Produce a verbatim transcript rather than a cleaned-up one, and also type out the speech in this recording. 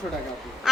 টাকা আপু।